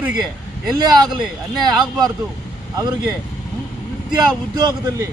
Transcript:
ಅವರಿಗೆ ಎಲ್ಲೇ ಆಗಲಿ ಅನ್ಯಾಯ ಆಗಬಾರ್ದು. ಅವರಿಗೆ ವಿದ್ಯಾ ಉದ್ಯೋಗದಲ್ಲಿ.